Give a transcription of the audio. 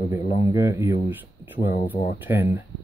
Bit longer, use 12 or 10.